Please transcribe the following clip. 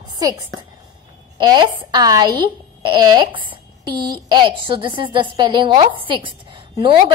Sixth. SIXTH. So this is the spelling of sixth. No.